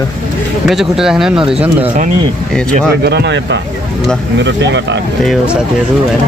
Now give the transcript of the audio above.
मेरो चाहिँ खुट्टा राख्ने पनि नरहेछ नि त। छ नि। ए, छ। यसले गर न यता। ल। मेरो त्यहीँबाट आएको। त्यही हो साथीहरू होइन।